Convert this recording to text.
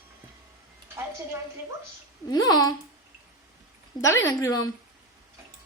Ale ty nagrywasz? No. Dalej nagrywam.